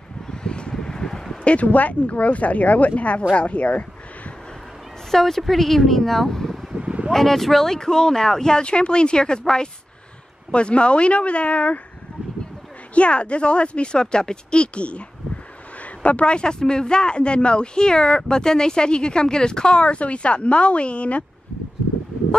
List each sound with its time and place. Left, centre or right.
0.3 s a sound: left
1.4 s speech: left
5.1 s speech: centre
6.8 s a sound: right
7.1 s speech: centre
8.6 s speech: left
10.5 s speech: left
12.9 s speech: left
19.7 s speech: left